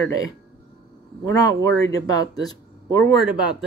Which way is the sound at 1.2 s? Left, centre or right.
Centre.